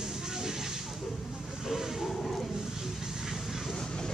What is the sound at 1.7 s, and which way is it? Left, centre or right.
Vehicle, centre.